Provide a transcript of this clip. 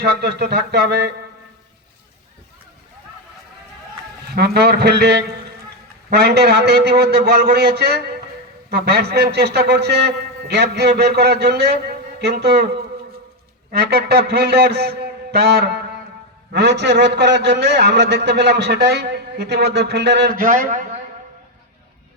সন্তুষ্ট থাকতে হবে। সুন্দর ফিল্ডিং। পয়েন্টের হাতে ইতিমধ্যে বল গড়িয়েছে, তো ব্যাটসম্যান চেষ্টা করছে গ্যাপ দিয়ে বের করার জন্য, কিন্তু এক একটা ফিল্ডার্স তার রয়েছে রোধ করার জন্য। আমরা দেখতে পেলাম সেটাই, ইতিমধ্যে ফিল্ডারের জয়।